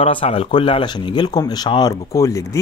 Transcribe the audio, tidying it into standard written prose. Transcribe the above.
الجرس على الكل علشان يجيلكم إشعار بكل جديد.